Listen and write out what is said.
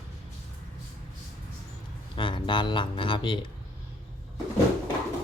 ด้านหลังนะครับพี่